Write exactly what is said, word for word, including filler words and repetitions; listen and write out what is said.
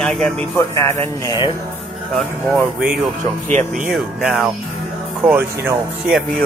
I'm gonna be putting that in there. Some more radio show C F U. Now, of course, you know, C F U.